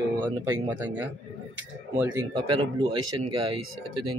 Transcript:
Ano pa yung mata niya? Molting pa. Pero blue eyes yan guys. Ito din.